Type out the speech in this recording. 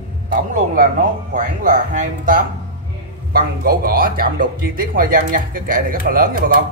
Tổng luôn là nó khoảng là 28, bằng gỗ gõ chạm đục chi tiết hoa văn nha. Cái kệ này rất là lớn nha bà con.